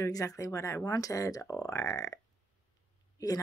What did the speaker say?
Exactly what I wanted, or, you know.